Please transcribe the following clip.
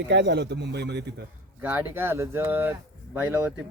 काय झालं होतं मुंबईमध्ये तिथं? गाडी काय आलं, जर बैलावरती.